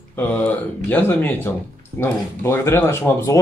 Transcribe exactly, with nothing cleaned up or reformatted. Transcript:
Э, я заметил, ну, благодаря нашим обзорам,